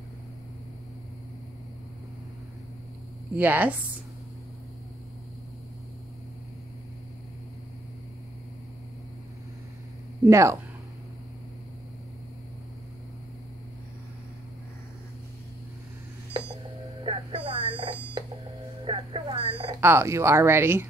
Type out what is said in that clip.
Yes. No. That's the one. That's the one. Oh, you are ready.